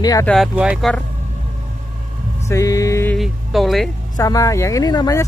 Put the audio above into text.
Ini ada dua ekor si Tole sama yang ini namanya.